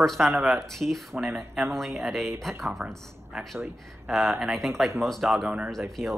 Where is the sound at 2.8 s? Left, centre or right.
Centre.